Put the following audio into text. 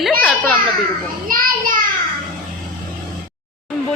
তারপর আমরা বেরোবো।